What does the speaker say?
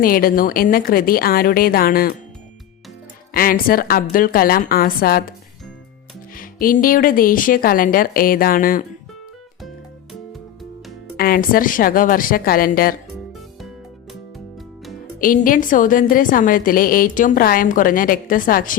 നേടുന്നു എന്ന കൃതി ആരുടേതാണ്? ആൻസർ അബുൽ കലാം ആസാദ്. ഇന്ത്യയുടെ ദേശീയ കലണ്ടർ ഏതാണ്? Answer ശകവർഷ calendar. ഇന്ത്യൻ സ്വാതന്ത്ര്യ സമരത്തിലെ ഏറ്റവും പ്രായം കുറഞ്ഞ രക്തസാക്ഷി.